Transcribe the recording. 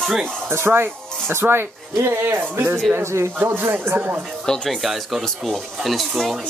Drink. That's right. That's right. Yeah. It is Benji. Don't drink no more. Don't drink, guys. Go to school. Finish school.